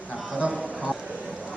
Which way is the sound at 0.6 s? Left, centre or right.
Left.